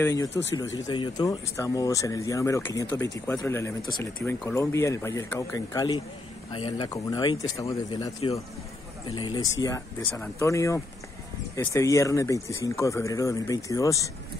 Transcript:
En YouTube, si lo en YouTube, estamos en el día número 524 del elemento selectivo en Colombia, en el Valle del Cauca, en Cali, allá en la Comuna 20. Estamos desde el atrio de la iglesia de San Antonio, este viernes 25 de febrero de 2022.